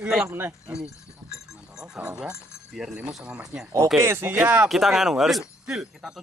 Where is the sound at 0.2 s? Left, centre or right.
Right.